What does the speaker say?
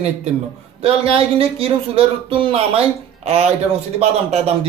নিতেন। তো এলগা আঁই গিনে কিরম চুলারত্তুন নামাই, এটার মধ্যে বাদাম টাদাম।